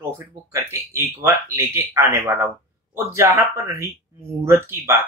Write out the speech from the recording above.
Profit book करके एक बार लेके आने वाला हूँ। और जहां पर रही मुहूर्त की बात,